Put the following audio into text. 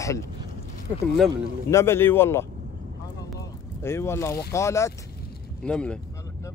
النمل. نمل، اي والله. اي والله. وقالت نملة.